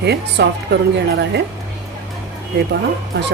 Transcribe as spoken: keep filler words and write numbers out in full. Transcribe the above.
हे सॉफ्ट करून घेणार आहे. हे पहा, अशा.